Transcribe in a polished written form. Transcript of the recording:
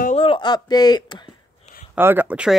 A little update. I got my tray.